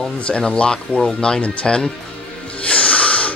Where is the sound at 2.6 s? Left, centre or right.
Left.